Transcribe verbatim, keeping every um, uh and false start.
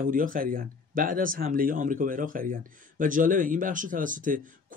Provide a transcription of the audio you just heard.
ها خریدن، بعد از حمله آمریکا به عراق خریدن. و جالبه این بخش رو توسط.